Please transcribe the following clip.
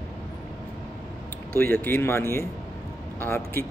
तो यकीन मानिए आपकी।